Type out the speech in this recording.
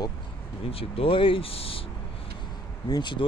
22, 22.